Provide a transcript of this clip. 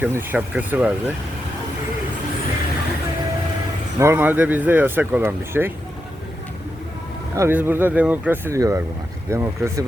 Şapkası vardı. Normalde bizde yasak olan bir şey. Ama biz burada demokrasi diyorlar buna. Demokrasi.